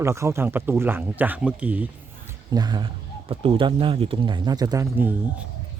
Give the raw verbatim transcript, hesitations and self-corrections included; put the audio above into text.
เราเข้าทางประตูหลังจ้ะเมื่อกี้ นะฮะประตูด้านหน้าอยู่ตรงไหนน่าจะด้านนี้